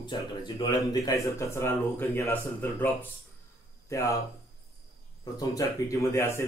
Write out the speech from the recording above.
उपचार करायचे. डोळ्यामध्ये काय जर कचरा, लोहकण गेला असेल तर ड्रॉप्स त्या प्रथमोपचार पेटीमध्ये असेल.